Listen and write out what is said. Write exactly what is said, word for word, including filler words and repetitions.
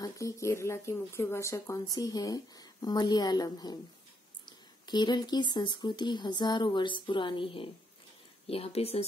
की केरला की मुख्य भाषा कौन सी है? मलयालम है। केरल की संस्कृति हजारों वर्ष पुरानी है। यहाँ पे।